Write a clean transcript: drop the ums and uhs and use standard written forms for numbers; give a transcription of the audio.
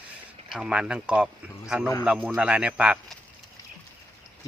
ทั้งมันทั้งกรอบทั้งนุ่มละมุนละลายในปาก